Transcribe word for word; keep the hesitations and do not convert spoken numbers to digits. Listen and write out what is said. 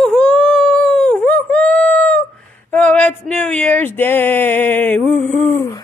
Woohoo! Woohoo! Oh, it's New Year's Day! Woohoo!